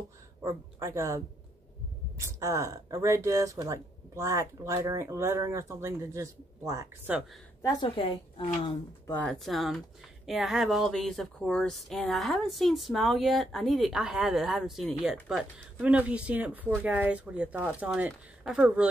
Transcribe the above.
or like a red disc with like black lettering or something than just black. So that's okay. Yeah, I have all these, of course, and I haven't seen Smile yet. I need it. I have it. I haven't seen it yet, but let me know if you've seen it before, guys. What are your thoughts on it? I've heard really